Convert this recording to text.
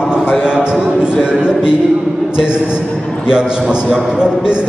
Hayatı üzerine bir test yarışması yaptılar. Biz